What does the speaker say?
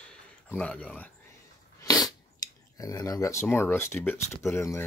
I'm not gonna. And then I've got some more rusty bits to put in there.